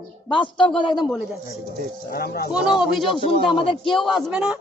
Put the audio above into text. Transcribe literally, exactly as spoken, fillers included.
বাস্তব কথা একদম বলে যাচ্ছি, কোনো অভিযোগ শুনতে আমাদের কেউ আসবে না।